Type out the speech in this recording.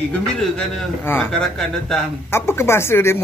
Gembira kerana rakan-rakan datang. Apa ke bahasa demo?